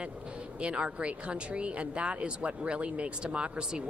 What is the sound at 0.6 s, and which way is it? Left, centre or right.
Speech, right.